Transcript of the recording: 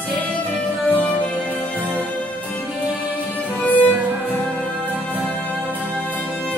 Dzięki Tobie miłość mam.